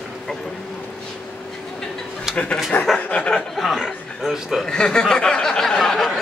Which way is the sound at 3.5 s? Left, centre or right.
Centre.